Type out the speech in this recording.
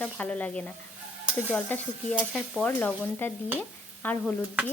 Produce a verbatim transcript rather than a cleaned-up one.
ভালো লাগে না। তো জলটা শুকিয়ে আসার পর লবণটা দিয়ে আর হলুদ দিয়ে।